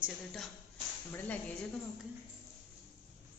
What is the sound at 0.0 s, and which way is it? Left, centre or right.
Speech, centre.